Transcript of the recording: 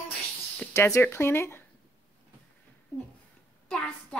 The desert planet? That's the